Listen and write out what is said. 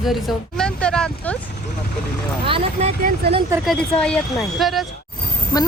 घरी जाऊन नंतर आणतोच. आणत नाही त्यांचं, नंतर कधीच येत नाही. खरंच. मग.